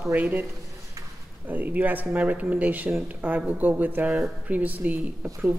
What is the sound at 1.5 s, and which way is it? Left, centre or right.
Speech, right.